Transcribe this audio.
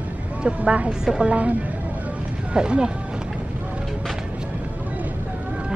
Choco bar hay sô cô la. Thử nha.